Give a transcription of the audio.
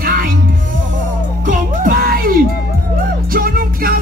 ¡Ay! ¡Compay! Yo nunca.